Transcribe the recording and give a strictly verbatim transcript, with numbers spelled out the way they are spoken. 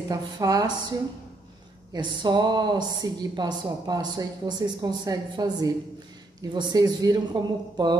Tá fácil, é só seguir passo a passo aí que vocês conseguem fazer. E vocês viram como o pão.